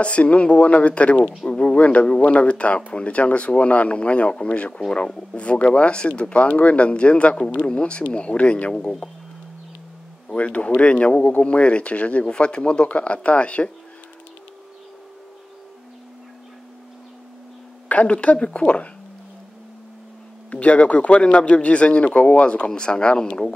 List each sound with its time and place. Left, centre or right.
0.0 s speech: left
10.2 s speech: left
17.8 s speech: left
20.5 s speech: left